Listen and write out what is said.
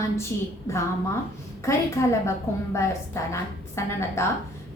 Dhama Karikalaba Kumbha Sananata.